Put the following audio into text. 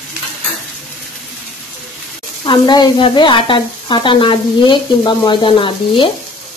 আমরা এইভাবে আটা না দিয়ে কিংবা ময়দা না দিয়ে।